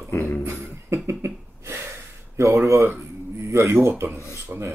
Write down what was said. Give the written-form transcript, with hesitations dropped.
とかね。いや、あれは、いや、良かったんじゃないですかね。